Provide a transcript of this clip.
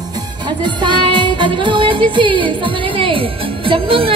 多謝晒，多謝各位嘅支持，送俾你哋，怎麼？